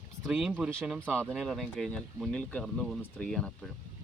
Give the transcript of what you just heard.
സ്ത്രീയും പുരുഷനും സാധനയിൽ ഇറങ്ങിക്കഴിഞ്ഞാൽ മുന്നിൽ കടന്നു പോകുന്ന സ്ത്രീയാണ് എപ്പോഴും.